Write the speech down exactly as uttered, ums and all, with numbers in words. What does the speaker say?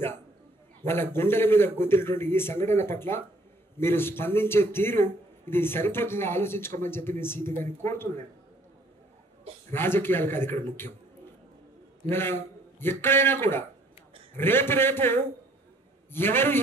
వాళ్ళ గుండెల మీద గుద్దినటువంటి ఈ సంఘటన పట్ల మీరు స్పందించే తీరు ఇది సరిపోతుందో ఆలోచించుకోమని చెప్పి నేను సిపి గారిని కోరుతున్నాను. రాజకీయాలు కాదు ఇక్కడ ముఖ్యం. ఇవాళ ఎక్కడైనా కూడా రేపు రేపు ఎవరు.